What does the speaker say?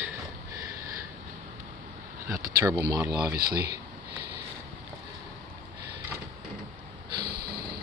Not the turbo model, obviously.